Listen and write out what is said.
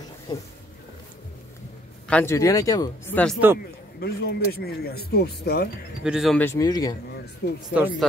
Qancha yurgan aka bu? Start stop. 115 ming yurgan. Stop start. 115 ming yurgan. Stop start.